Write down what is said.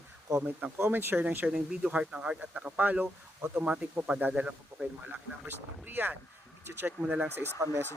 Comment ng comment, share ng share ng video, heart ng heart at nakapollow, automatic po padadala ko po kayo ng mga lucky numbers. Libre yan. I-check mo na lang sa spam message.